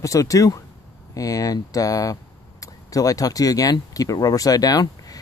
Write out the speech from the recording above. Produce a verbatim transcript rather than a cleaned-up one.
Episode two, and uh, till I talk to you again, keep it rubber side down.